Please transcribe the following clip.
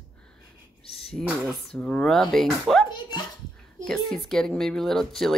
She was rubbing. What? Guess he's getting maybe a little chilly.